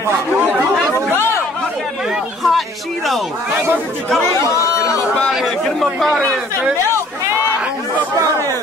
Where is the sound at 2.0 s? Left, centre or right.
Centre.